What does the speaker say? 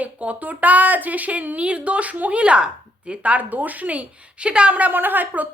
কতটা যে সে নির্দোষ মহিলা, যে তার দোষ নেই, সেটা আমরা মনে হয়।